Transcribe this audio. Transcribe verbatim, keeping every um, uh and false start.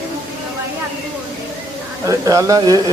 വഴി അങ്ങോട്ട് പോകുന്നത്. അല്ല.